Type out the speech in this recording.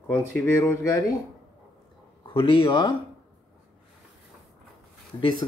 कौन सी बेरोजगारी? खुली और।